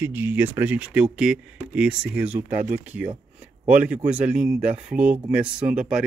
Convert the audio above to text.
Dias pra gente ter o quê? Esse resultado aqui, ó. Olha que coisa linda, a flor começando a aparecer.